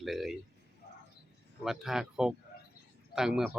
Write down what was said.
เลย วัดท่าคก ตั้งเมื่อพ.